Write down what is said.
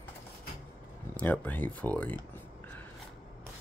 Yep, Hateful Eight.